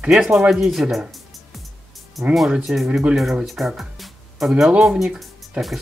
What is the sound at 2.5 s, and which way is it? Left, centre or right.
Speech, centre.